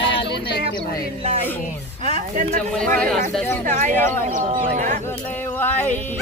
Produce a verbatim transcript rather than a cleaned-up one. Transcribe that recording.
आले नाहीत ते बाहेर. हा? त्यांना कसं वाटत असेल तिथं आई आहे. लय वाईट.